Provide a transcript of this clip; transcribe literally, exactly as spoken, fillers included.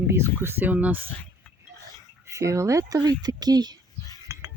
Гібіскуси у нас фіолетовий такий.